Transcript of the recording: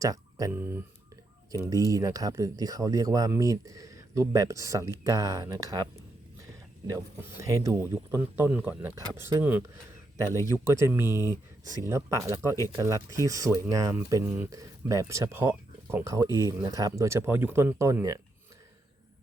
จักกัน อย่างดีนะครับ หรือที่เขาเรียกว่ามีด รูปแบบสาลิกานะครับ เดี๋ยวให้ดูยุคต้นๆก่อนนะครับ ซึ่งแต่ละยุคก็จะมีศิลปะแล้วก็เอกลักษณ์ที่สวยงามเป็นแบบเฉพาะของเขาเองนะครับ โดยเฉพาะยุคต้นๆเนี่ย